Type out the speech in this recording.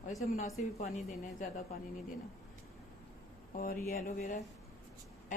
और इसे मुनासिब ही पानी देना है, ज़्यादा पानी नहीं देना। और ये एलोवेरा है।